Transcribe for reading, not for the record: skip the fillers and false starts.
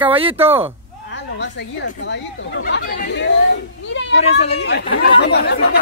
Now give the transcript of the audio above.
Caballito. Ah, lo va a seguir el caballito. Por eso le digo.